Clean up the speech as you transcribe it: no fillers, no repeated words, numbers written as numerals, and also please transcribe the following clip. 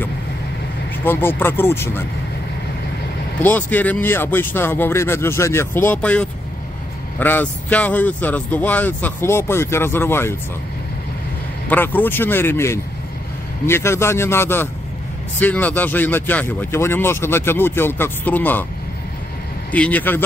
Чтобы он был прокрученным. Плоские ремни обычно во время движения хлопают, растягиваются, раздуваются, хлопают и разрываются. Прокрученный ремень никогда не надо сильно даже и натягивать. Его немножко натянуть, и он как струна. И никогда